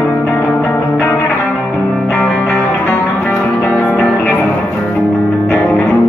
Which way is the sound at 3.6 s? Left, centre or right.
Centre.